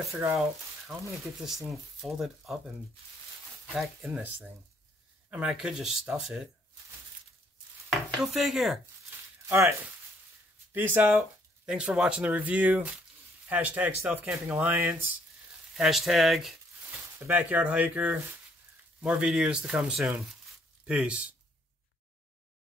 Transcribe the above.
Figure out how I'm going to get this thing folded up and back in this thing. I mean, I could just stuff it. Go figure. All right. Peace out. Thanks for watching the review. Hashtag Stealth Camping Alliance. Hashtag the Backyard Hiker. More videos to come soon. Peace.